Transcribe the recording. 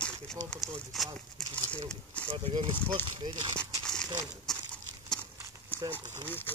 Perché colpo tua distanza, si difende. Guarda che mi sposto, vedi? Sempre. Sempre, sinistra.